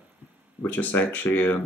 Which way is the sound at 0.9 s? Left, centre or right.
Left.